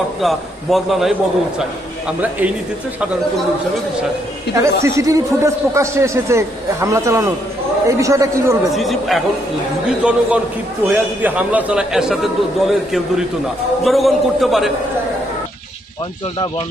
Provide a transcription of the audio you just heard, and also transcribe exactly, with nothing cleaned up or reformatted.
বদলা নাই, বদল চাই। আমরা এই নীতিতে সাধারণ কর্মী হিসাবে বিশ্বাস করি। একটা সিসিটিভি ফুটেজ প্রকাশ্যে এসেছে হামলা চালানোর, এই বিষয়টা কি বলবেন? সিসি এখন যদি জনগণ ক্ষিপ্ত হয়ে যদি হামলা চালায়, এর সাথে দলের কেউ জড়িত না, জনগণ করতে পারে। অঞ্চলটা বন্ধ।